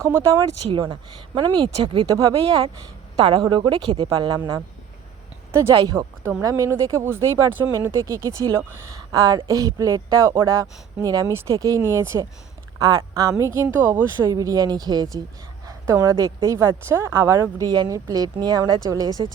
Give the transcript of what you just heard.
ক্ষমতা আমার ছিল না, মানে আমি ইচ্ছাকৃতভাবেই আর তাড়াহুড়ো করে খেতে পারলাম না। তো যাই হোক, তোমরা মেনু দেখে বুঝতেই পারছো মেনুতে কী কী ছিল। আর এই প্লেটটা ওরা নিরামিষ থেকেই নিয়েছে, আর আমি কিন্তু অবশ্যই বিরিয়ানি খেয়েছি, তোমরা দেখতেই পাচ্ছ। আবারও বিরিয়ানির প্লেট নিয়ে আমরা চলে এসেছি।